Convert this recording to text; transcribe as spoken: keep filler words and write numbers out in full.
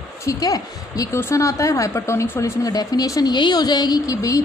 ठीक है, ये क्वेश्चन आता है। हाइपरटोनिक सॉल्यूशन का डेफिनेशन यही हो जाएगी कि भाई।